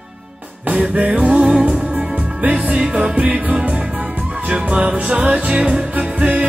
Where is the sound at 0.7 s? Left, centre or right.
Right.